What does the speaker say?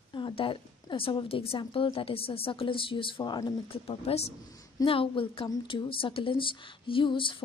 That some of the example, that is succulents used for ornamental purpose. Now we'll come to succulents used for